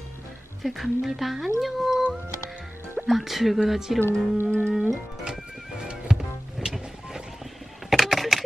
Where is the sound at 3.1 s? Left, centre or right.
Centre.